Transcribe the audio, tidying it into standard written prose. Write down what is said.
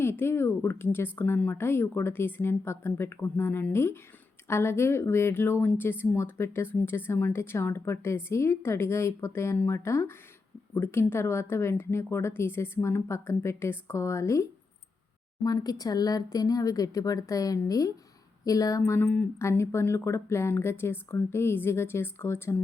అయితే ఉడికించేసుకున్నాను అనమాట. ఇవి కూడా తీసి నేను పక్కన పెట్టుకుంటున్నానండి. అలాగే వేడిలో ఉంచేసి మూత పెట్టేసి ఉంచేసామంటే చెమట పట్టేసి తడిగా అయిపోతాయి అన్నమాట. ఉడికిన తర్వాత వెంటనే కూడా తీసేసి మనం పక్కన పెట్టేసుకోవాలి. మనకి చల్లారితేనే అవి గట్టి పడతాయండి. ఇలా మనం అన్ని పనులు కూడా ప్లాన్గా చేసుకుంటే ఈజీగా చేసుకోవచ్చు.